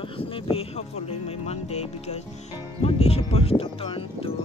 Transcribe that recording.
Maybe hopefully my Monday, because Monday is supposed to turn to.